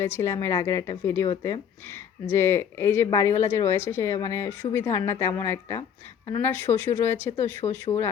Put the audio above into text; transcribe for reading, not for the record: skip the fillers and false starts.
বলেছিলাম এর আগের একটা ভিডিওতে যে এই যে বাড়িওয়ালা যে রয়েছে সে মানে সুবিধার না তেমন একটা, মানে ওনার শ্বশুর রয়েছে, তো শ্বশুর।